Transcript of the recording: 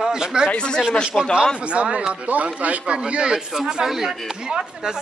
Ich melde für mich eine Spontanversammlung an. Doch, ich bin hier jetzt zufällig. Das